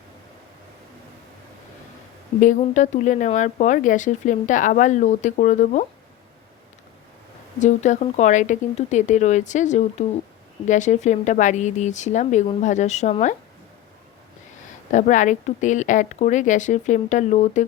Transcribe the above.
বেগুনটা তুলে নেওয়ার পর গ্যাসের ফ্লেমটা আবার লোতে করে দেবো। যেহেতু এখন কড়াইটা কিন্তু তেতে রয়েছে, যেহেতু গ্যাসের ফ্লেমটা বাড়িয়ে দিয়েছিলাম বেগুন ভাজার সময়। তারপর আরেকটু তেল অ্যাড করে গ্যাসের ফ্লেমটা লোতে।